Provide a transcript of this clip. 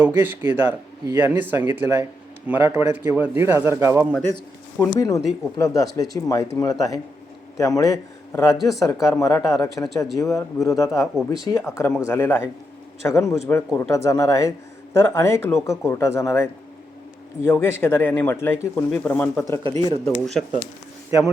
योगेश केदार यांनीच सांगितलेलं आहे. मराठवाड्यात केवळ 1,500 गावांमध्येच कुणबी नोंदी उपलब्ध असल्याची माहिती मिळत आहे. त्यामुळे राज्य सरकार मराठा आरक्षणाच्या जीवाविरोधात ओबीसी आक्रमक झालेला आहे. छगन भुजबळ कोर्टात जाणार आहेत, तर अनेक लोक कोर्टात जाणार आहेत. योगेश केदार यांनी म्हटलं आहे की कुणबी प्रमाणपत्र कधीही रद्द होऊ शकतं, त्यामुळे.